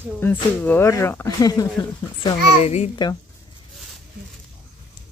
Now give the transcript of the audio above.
Su gorro, sombrerito.